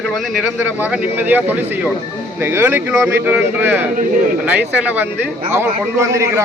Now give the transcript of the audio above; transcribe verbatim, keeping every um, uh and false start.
வந்து நிரந்தரமாக நிம்மதியாக தொழில் செய்யணும். இந்த ஏழு கிலோமீட்டர்ன்ற லைசனை வந்து அவங்க கொண்டு வந்திருக்கிறாங்க.